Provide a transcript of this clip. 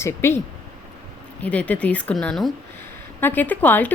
చెప్పి ఇదైతే తీసుకున్నాను. నాకైతే క్వాలిటీ.